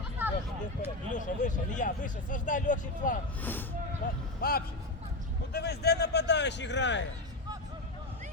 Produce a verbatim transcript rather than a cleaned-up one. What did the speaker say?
Леша, иди вперед. Илюша, выше, Илья, выше, освобождай Лехе фланг. Ба- Бабчик, ну дивись, де нападаючий грає.